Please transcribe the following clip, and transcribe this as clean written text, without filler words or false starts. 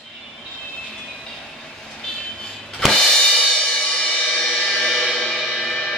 (no speech)